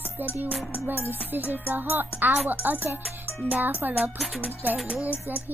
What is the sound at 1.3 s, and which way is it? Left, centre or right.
Speech, right.